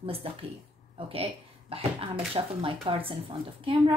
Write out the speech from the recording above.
مصداقية. Okay، بحب اعمل shuffle my cards in front of camera.